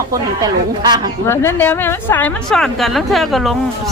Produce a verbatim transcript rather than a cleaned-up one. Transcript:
คนถึงแต่หลงทาง ว่านั่นแล้วแม่มันสายมันซ้อนกันแล้วเธอก็ลง